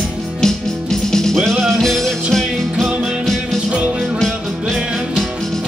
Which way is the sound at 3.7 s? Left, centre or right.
Right.